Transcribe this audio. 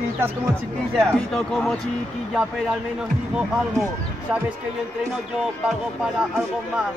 Gritas como chiquilla. Grito como chiquilla, pero al menos digo algo. Sabes que yo entreno, yo valgo para algo más.